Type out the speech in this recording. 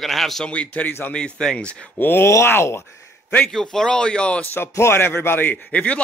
Gonna have some wee titties on these things. Wow! Thank you for all your support, everybody. If you'd